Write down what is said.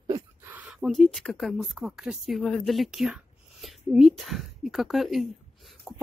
Вон, видите, какая Москва красивая вдалеке. МИД и какая...